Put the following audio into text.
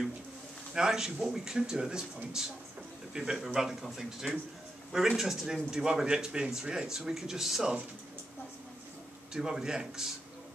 Now actually what we could do at this point, it'd be a bit of a radical thing to do, we're interested in dy by dx being 3/8, so we could just sub dy by dx.